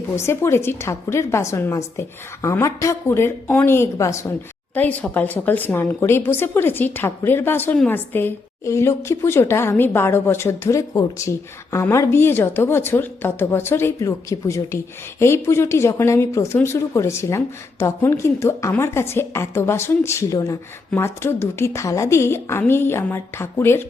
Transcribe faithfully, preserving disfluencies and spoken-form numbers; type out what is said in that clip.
বসে পড়েছি ঠাকুরের বাসন মাজতে। আমার ঠাকুরের অনেক বাসন, তাই সকাল সকাল স্নান করেই বসে পড়েছি ঠাকুরের বাসন মাজতে। এই লক্ষ্মী পুজোটা আমি বারো বছর ধরে করছি। আমার বিয়ে যত বছর তত বছর এই লক্ষ্মী পুজোটি। এই পুজোটি যখন আমি প্রথম শুরু করেছিলাম তখন কিন্তু আমার কাছে এত বাসন ছিল না, মাত্র দুটি থালা দিয়েই আমি এই আমার ঠাকুরের।